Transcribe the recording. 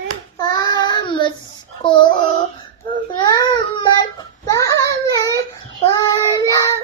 Pamasko, salamat pare, wala.